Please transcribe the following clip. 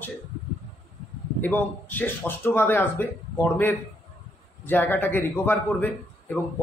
এবং সে ষষ্ঠভাবে আসবে, কর্মের জায়গাটাকে রিকভার করবে এবং।